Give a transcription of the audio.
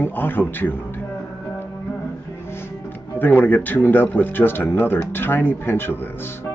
Autotuned. I think I'm going to get tuned up with just another tiny pinch of this.